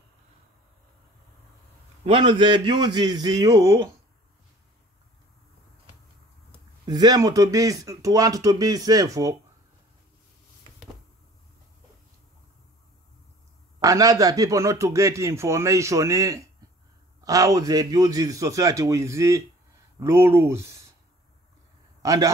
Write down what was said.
When they abuses you, them to want to be safe, another people not to get information how they abuse the society with the rules and.